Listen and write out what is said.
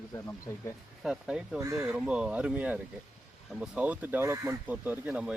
Sir நம்ம site? Sir, site வந்து ரொம்ப அருமையாக இருக்குது. நம்ம சவுத் டெவலப்மெண்ட் பொறுத்த வரைக்கும் நம்ம.